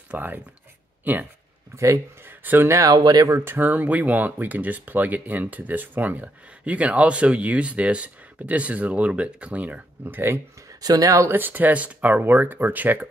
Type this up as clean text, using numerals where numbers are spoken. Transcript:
5n. Okay, so now whatever term we want, we can just plug it into this formula. You can also use this, but this is a little bit cleaner, okay? So now let's test our work or check.